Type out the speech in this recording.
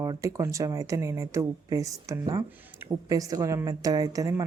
కాబట్టి కొంచెం అయితే నేనైతే ఉప్పు వేస్తున్నా. ఉప్పు వేస్తే కొంచెం మెత్తగా అవుతుంది.